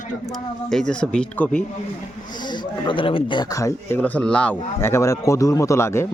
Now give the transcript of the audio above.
এই যে হচ্ছে বিট কপি, আপনাদের আমি দেখাই। এগুলো হচ্ছে লাউ, একেবারে কদুর মতো লাগে।